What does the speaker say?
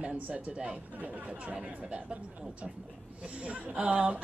Men said today. Really good training for that, but a little tough.